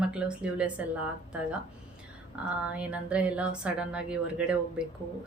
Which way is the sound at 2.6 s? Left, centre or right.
Centre.